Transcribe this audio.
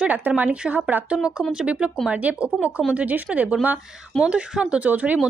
Doctor Manik Saha, প্রাক্তন মুখ্যমন্ত্রী বিপ্লব কুমার দেব, উপমুখ্যমন্ত্রী জিষ্ণু দেববর্মা, মন্ত্রী সুশান্ত চৌধুরী।